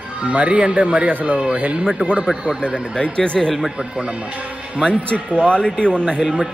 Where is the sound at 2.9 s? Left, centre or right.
Left.